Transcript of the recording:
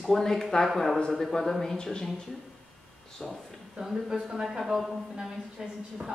Conectar com elas adequadamente, a gente sofre. Então depois, quando acabar o confinamento, a gente vai sentir falta.